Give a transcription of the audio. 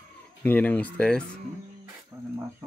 Miren ustedes.